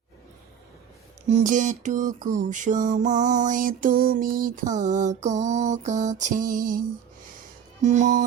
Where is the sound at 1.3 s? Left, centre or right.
Right.